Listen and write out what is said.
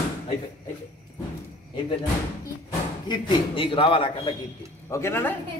అయిపోయి అయిపోయి. ఏం పేరు? కీర్తి. నీకు రావాలి అఖండ కీర్తి. ఓకేనా?